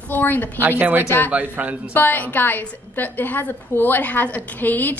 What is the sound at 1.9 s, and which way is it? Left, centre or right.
A woman's voice, left.